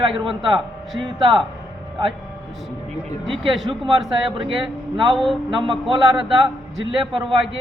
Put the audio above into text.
ಆಗಿರುವಂಥ ಶ್ರೀಯುತ DK Shivakumar ಸಾಹೇಬರಿಗೆ ನಾವು ನಮ್ಮ ಕೋಲಾರದ ಜಿಲ್ಲೆ ಪರವಾಗಿ.